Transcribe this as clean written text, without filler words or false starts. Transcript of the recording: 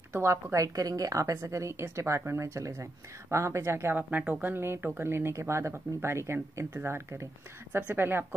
तो वो आपको गाइड करेंगे, आप ऐसा करें, इस डिपार्टमेंट में चले जाएं, वहाँ पे जाके आप अपना टोकन लें। टोकन लेने के बाद आप अपनी बारी का इंतज़ार करें। सबसे पहले आपको।